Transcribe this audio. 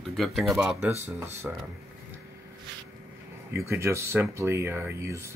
The good thing about this is you could just simply use